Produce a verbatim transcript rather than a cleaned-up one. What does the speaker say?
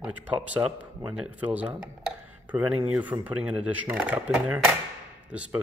which pops up when it fills up, preventing you from putting an additional cup in there. This is supposed